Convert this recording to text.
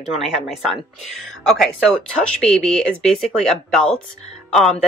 When I had my son. Okay, so Tushbaby is basically a belt that